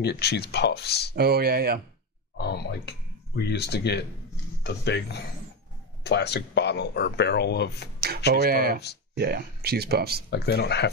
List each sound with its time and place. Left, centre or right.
0.0 s speech: left
1.1 s speech: right
2.3 s a sound: left
3.3 s speech: left
8.4 s speech: right
10.3 s speech: left